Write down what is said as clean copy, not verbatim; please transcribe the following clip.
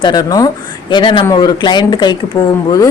தரணும். ஏன்னா நம்ம ஒரு கிளைண்ட் கைக்கு போகும்போது.